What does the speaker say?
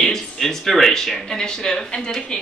Inspiration. Initiative. And dedication.